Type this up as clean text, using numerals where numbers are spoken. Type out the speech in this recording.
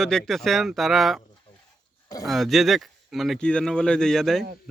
দেখতেছেন তারা যে যে মানে কি যেন বলে যে ইয়া দেয়।